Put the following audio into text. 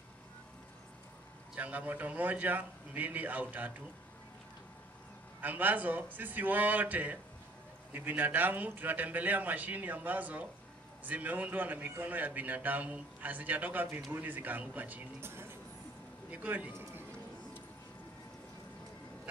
Changamoto moja, mbili au tatu ambazo sisi wote ni binadamu, tunatembelea mashini ambazo zimeundwa na mikono ya binadamu, hazijatoka mbinguni zikaanguka chini. Ni kweli?